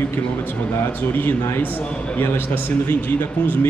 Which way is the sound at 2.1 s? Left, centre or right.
Left.